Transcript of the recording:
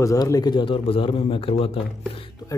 बाज़ार लेके जाता और बाज़ार में मैं करवाता तो।